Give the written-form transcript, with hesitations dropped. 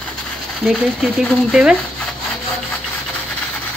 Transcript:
देखिए स्वीटी घूमते हुए।